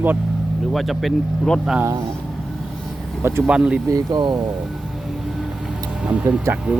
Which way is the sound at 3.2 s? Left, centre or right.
Right.